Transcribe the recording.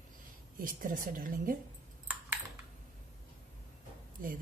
इस तरह से डालेंगे। ये।